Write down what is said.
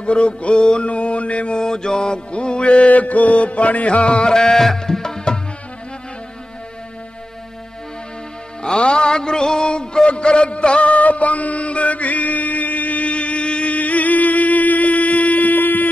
गुरु को नू निमो जो कुए को पणिहारे। गुरु को करता बंदगी।